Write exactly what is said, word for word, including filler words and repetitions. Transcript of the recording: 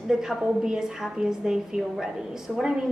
The couple be as happy as they feel ready. So what I mean